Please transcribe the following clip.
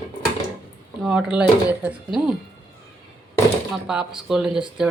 వాటర్లో అయితే వేసేసుకుని మా పాప స్కూల్ నుంచి వస్తే.